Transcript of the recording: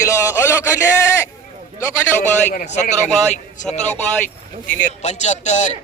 Kilo. ओ लोखंडे, लोखंडे रुपये, 70 रुपये, 70 रुपये, 3 75.